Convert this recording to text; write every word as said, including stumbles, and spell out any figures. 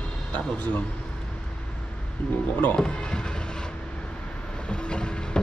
Táp đầu giường, gỗ đỏ.